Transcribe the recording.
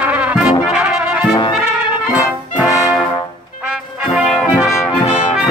(no speech)